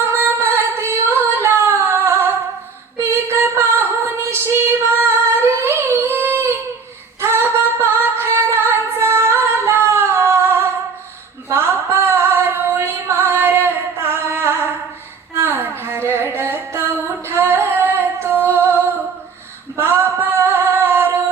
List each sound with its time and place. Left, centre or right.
0.1 s singing: right
3.0 s female singing: right
11.4 s music: right
19.7 s female singing: right